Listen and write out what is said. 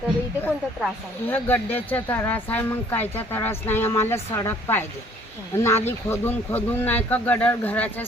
तर इथे कोणता त्रास आहे? हे गड्ड्याचा त्रास आहे, मग कायचा त्रास नाही. आम्हाला सडक पाहिजे. नाली खोदून खोदून नाही का गडर घराच्या.